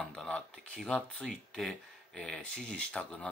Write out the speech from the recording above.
んだなって気がついて、支持したくな。